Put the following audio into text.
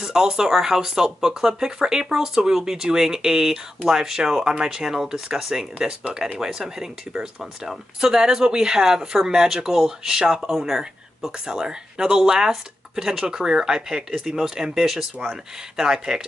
This is also our House Salt book club pick for April, so we will be doing a live show on my channel discussing this book anyway, so I'm hitting two birds with one stone. So that is what we have for magical shop owner bookseller. Now the last potential career I picked is the most ambitious one that I picked.